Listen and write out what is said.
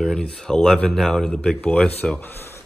And he's 11 now and he's a big boy, so.